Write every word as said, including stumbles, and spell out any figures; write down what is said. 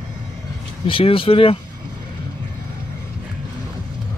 You see this video?